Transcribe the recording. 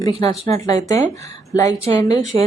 మీకు నచ్చినట్లయితే లైక్ చేయండి, షేర్.